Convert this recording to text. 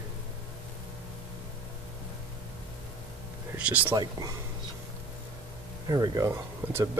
There's just like, there we go. That's a